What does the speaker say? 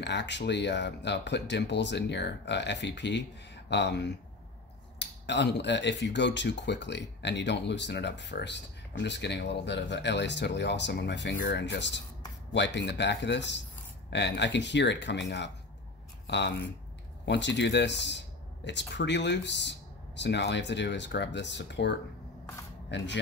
Actually put dimples in your FEP if you go too quickly and you don't loosen it up first. I'm just getting a little bit of LA's Totally Awesome on my finger and just wiping the back of this, and I can hear it coming up. Once you do this, it's pretty loose. So now all you have to do is grab this support and